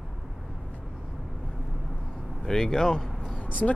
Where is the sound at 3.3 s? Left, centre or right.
Left.